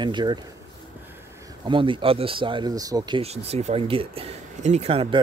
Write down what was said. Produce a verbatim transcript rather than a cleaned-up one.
Injured. I'm on the other side of this location, see if I can get any kind of better.